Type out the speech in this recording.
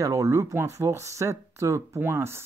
Alors le point fort, 7.5.